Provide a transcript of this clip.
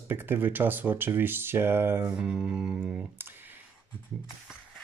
Perspektywy czasu oczywiście.